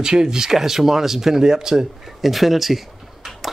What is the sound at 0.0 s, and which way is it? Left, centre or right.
Speech, centre.